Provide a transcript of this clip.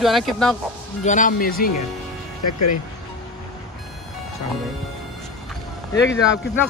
जो है ना कितना जो है ना अमेजिंग है, चेक करें सामने एक जनाब कितना।